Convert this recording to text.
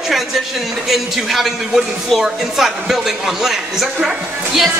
Transitioned into having the wooden floor inside of a building on land. Is that correct? Yes.